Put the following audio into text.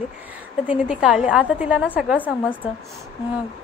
तर तिने ती काढली. आता तिला ना सगळं समजतं.